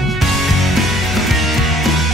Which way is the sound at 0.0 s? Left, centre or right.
Centre.